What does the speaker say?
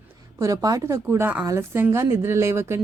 పొరపాటున కూడా ఆలస్యంగా నిద్రలేవకండి.